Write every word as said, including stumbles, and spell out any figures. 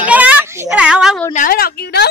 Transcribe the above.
Cái đó, cái này không phải phụ nữ đâu, kêu đứng.